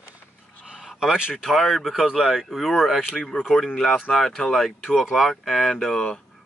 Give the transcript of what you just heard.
I'm actually tired because like we were actually recording last night till like 2 o'clock, and.